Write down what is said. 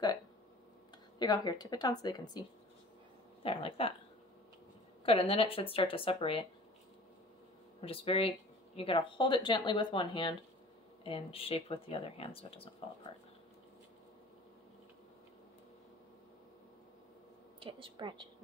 Good. Here you go. Here, tip it down so they can see. There, like that. Good, and then it should start to separate. You gotta hold it gently with one hand and shape with the other hand so it doesn't fall apart. Okay, this branch is